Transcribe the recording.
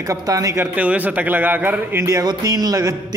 कप्तानी करते हुए शतक लगाकर इंडिया को तीन